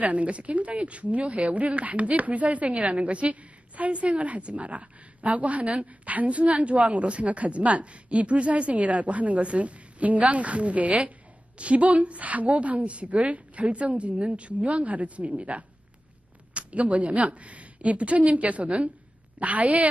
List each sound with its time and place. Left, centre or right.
0.0 s a woman's voice: right